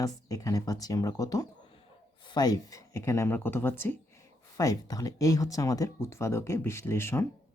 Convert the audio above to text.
এখানে পাচ্ছি আমরা কত? 5। এখানে আমরা কত পাচ্ছি? 5। তাহলে এই হচ্ছে আমাদের উৎপাদকে বিশ্লেষণ।